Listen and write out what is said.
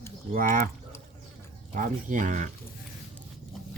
ว่า สามสี่ห้า